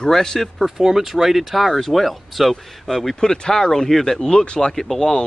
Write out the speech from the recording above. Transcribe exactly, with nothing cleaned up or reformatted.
Aggressive performance rated tire as well. So uh, we put a tire on here that looks like it belongs.